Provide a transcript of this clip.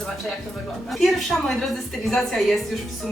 Zobaczę, jak to wygląda. Pierwsza, moi drodzy, stylizacja jest już w sumie.